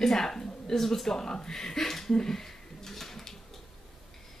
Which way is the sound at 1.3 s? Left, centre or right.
Centre.